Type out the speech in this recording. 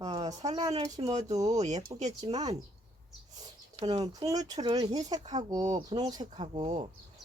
설란을 심어도 예쁘겠지만 저는 풍로초를 흰색하고 분홍색하고